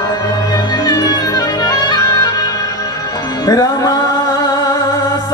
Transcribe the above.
Rama.